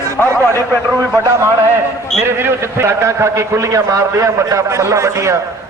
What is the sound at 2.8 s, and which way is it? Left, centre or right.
A man's voice, right.